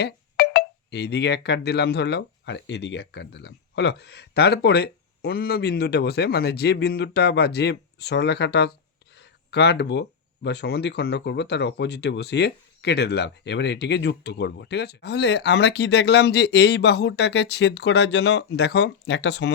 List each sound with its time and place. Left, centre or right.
0.0 s speech: left